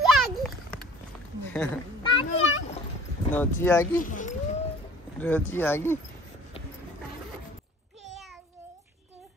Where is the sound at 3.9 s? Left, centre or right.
Left.